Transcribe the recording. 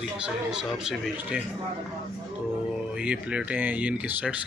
से हिसाब से बेचते हैं। तो ये प्लेटें हैं, ये इनके सेट्स।